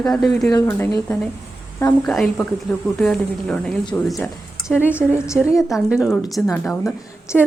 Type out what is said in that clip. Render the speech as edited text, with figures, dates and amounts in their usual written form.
വീടുകളുണ്ടെങ്കിൽ തന്നെ നമുക്ക് അയൽപ്പക്കത്തിലോ കൂട്ടുകാരുടെ വീട്ടിലോ ഉണ്ടെങ്കിൽ ചോദിച്ചാൽ ചെറിയ ചെറിയ ചെറിയ തണ്ടുകൾ ഒടിച്ച് നടാവുന്ന ചെറിയ.